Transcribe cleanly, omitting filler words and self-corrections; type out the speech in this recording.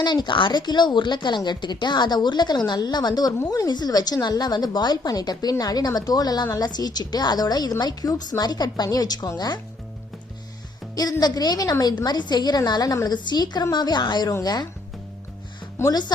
நான் இன்னைக்கு 1/2 கிலோ உருளைக்கிழங்கு எடுத்துக்கிட்டேன். அந்த உருளைக்கிழங்கு நல்லா வந்து ஒரு 3 விசில் வச்சு நல்லா வந்து பாயில் பண்ணிட்ட பின்னாடி நம்ம தோலெல்லாம் நல்லா சீச்சிட்டு அதோட இது மாதிரி க்யூப்ஸ் மாதிரி கட் பண்ணி வச்சுக்கோங்க. இது இந்த கிரேவி நம்ம இது மாதிரி செய்யறனால நம்மளுக்கு சீக்கிரமாகவே ஆயிருங்க. முழுசா.